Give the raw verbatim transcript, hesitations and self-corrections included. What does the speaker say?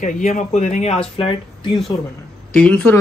ये हम आपको दे देंगे आज फ्लैट तीन सौ रुपये में। तीन सौ।